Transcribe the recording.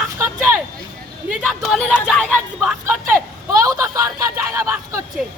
বাস করছে, নিজের দলিলের জায়গায় বাস করছে, ও তো সরকার জায়গায় বাস করছে।